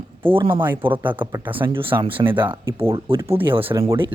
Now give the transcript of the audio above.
പൂർണ്ണമായി പുറത്താക്കപ്പെട്ട സഞ്ജു സാംസൺ ഇതാ ഇപ്പോൾ ഒരു പുതിയ അവസരം കൂടി.